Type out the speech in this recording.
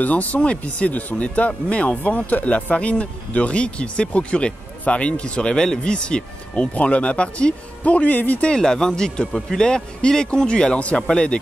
Besançon, épicier de son état, met en vente la farine de riz qu'il s'est procurée. Farine qui se révèle viciée. On prend l'homme à partie. Pour lui éviter la vindicte populaire, il est conduit à l'ancien palais des